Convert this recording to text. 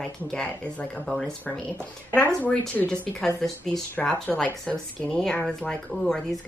I can get is like a bonus for me. And I was worried too, just because these straps are like so skinny. I was like, oh, are these